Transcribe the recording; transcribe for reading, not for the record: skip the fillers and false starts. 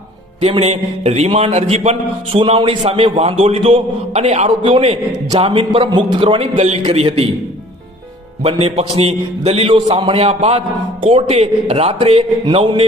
તેમણે રિમાન્ડ અરજી પર સુનાવણી સામે વાંધો લીધો અને આરોપીઓને જામીન પર મુક્ત કરવાની દલીલ કરી હતી. બંને પક્ષની દલીલો સાંભળ્યા બાદ કોર્ટે રાત્રે 9.